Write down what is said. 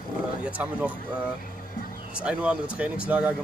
Jetzt haben wir noch das ein oder andere Trainingslager gemacht.